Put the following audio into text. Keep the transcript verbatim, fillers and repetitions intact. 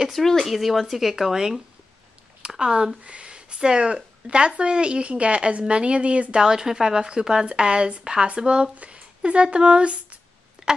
It's really easy once you get going. Um, so that's the way that you can get as many of these dollar twenty-five off coupons as possible. Is that the most